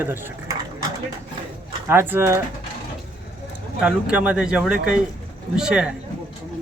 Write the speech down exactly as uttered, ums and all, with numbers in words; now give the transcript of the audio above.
दर्शक, आज अ, तालुक्यामध्ये जेवढे काही विषय आहे.